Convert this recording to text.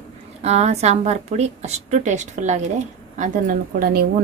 ಆ ಸಾಂಬಾರು ಪುಡಿ ಅಷ್ಟು ಟೇಸ್ಟ್ಫುಲ್ಲಾಗಿದೆ. ಅದನ್ನು ಕೂಡ ನೀವು.